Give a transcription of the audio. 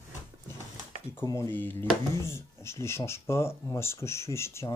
Et comment les buses, je les change pas. Moi, ce que je fais, je tire.